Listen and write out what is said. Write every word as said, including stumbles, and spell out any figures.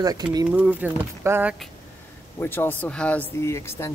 That can be moved in the back, which also has the extension.